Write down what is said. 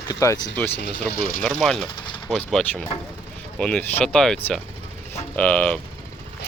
Китайці досі не зробили нормально. Ось бачимо, вони шатаються.